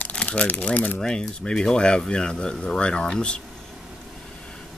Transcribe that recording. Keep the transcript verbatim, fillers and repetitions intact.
Looks like Roman Reigns. Maybe he'll have, you know, the, the right arms.